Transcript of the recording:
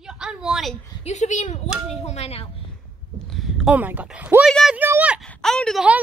You're unwanted. You should be in orphanage home right now. Oh my god. Well, you guys know what? I went to the